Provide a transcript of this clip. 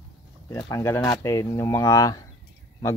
Pinatanggalan natin yung mga.